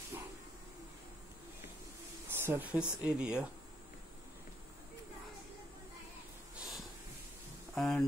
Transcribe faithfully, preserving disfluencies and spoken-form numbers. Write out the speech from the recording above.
Surface area and.